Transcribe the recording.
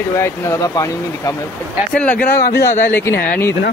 जो है इतना ज़्यादा पानी नहीं दिखा, मतलब ऐसे लग रहा है काफ़ी ज़्यादा है लेकिन है नहीं इतना।